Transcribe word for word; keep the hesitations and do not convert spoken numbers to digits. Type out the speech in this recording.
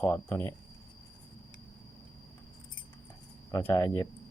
ขอบตรงนี้ ก็ใช้เย็บ